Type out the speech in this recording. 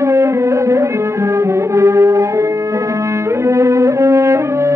(no speech)